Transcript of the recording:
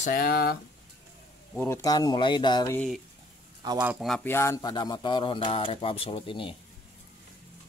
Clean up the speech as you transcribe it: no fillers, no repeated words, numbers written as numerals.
Saya urutkan mulai dari awal pengapian pada motor Honda Revo Absolute ini.